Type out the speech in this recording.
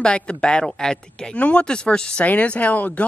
Back the battle at the gate. And what this verse is saying is how